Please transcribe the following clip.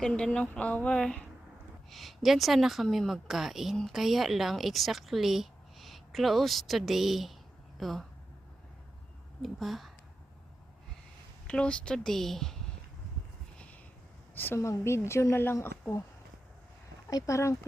Ganda ng flower. Diyan sana kami magkain. Kaya lang, exactly close today. Oh. Diba? Close today. So, mag-video na lang ako. Ay, parang